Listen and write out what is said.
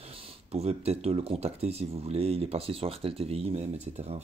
Vous pouvez peut-être le contacter si vous voulez. Il est passé sur RTL TVI même, etc.